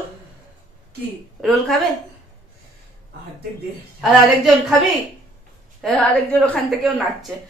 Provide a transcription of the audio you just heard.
কি রোল খাবে? আর আরেকজন খাবি? আরেকজন ওখান থেকেও নাচছে।